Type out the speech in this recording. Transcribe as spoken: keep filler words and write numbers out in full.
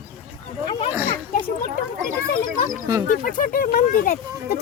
आई, ऐक ना, ते असे मोठे मोठे दिसायले का? ते पण छोटे मंदिर आहेत. तर.